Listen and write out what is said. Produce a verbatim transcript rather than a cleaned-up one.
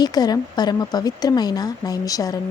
శ్రీకరం పరమ పవిత్రమైన నైమిషారణ్యం.